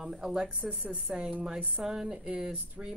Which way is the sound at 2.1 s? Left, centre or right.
Right.